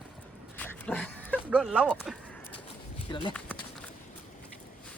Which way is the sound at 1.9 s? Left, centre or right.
Centre.